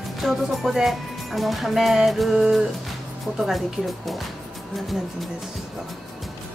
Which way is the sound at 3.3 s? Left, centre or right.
Centre.